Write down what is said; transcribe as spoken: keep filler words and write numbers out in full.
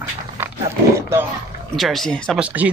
At ito, jersey. Tapos,